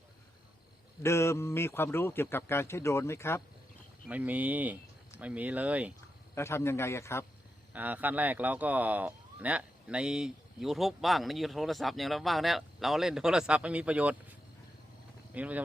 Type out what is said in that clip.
เดิมมีความรู้เกี่ยวกับการใช้โดรนไหมครับ ไม่มี ไม่มีเลย แล้วทำยังไงอะครับ ขั้นแรกเราก็เนี่ยใน YouTube บ้างในโทรศัพท์อย่างเราบ้างเนี่ยเราเล่นโทรศัพท์ไม่มีประโยชน์ มีประโยชน์